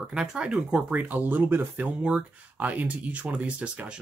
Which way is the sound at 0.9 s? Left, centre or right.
Right.